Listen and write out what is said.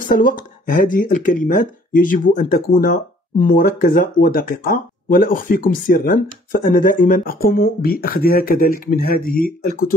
نفس الوقت هذه الكلمات يجب أن تكون مركزة ودقيقة، ولا أخفيكم سرا فأنا دائما أقوم بأخذها كذلك من هذه الكتب.